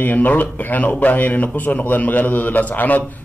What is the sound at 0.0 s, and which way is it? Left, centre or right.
A man's voice, left.